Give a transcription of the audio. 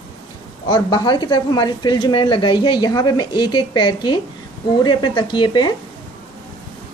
और बाहर की तरफ हमारी फ्रिल जो मैंने लगाई है, यहाँ पे मैं एक एक पैर की पूरे अपने तकिए पे।